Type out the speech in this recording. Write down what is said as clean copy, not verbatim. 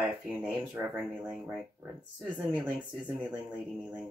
A few names: Reverend Meehling, Reverend Susan Meehling, Susan Meehling, Lady Meehling,